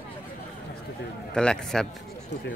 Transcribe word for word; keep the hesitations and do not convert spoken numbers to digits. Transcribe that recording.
De legszebb.